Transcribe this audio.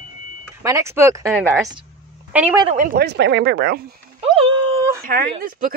My next book, I'm embarrassed. Anywhere the Wind Blows by Rainbow Rowell. Ooh. Carrying this book